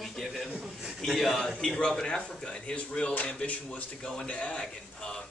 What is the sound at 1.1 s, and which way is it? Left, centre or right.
Speech, centre.